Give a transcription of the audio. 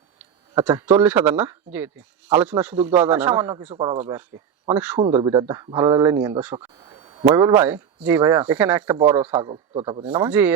আচ্ছা, 40,000 না? জি জি। আলোচনার সুযোগ দেওয়া যায় না? সামান্য কিছু করা যাবে আর কি। অনেক সুন্দর বিড়ালটা, ভালো লাগলে নিয়েন দর্শক। মহিবুল ভাই। জি ভাইয়া। এখানে একটা বড় ছাগল তোতাপুরি না ভাই? জি।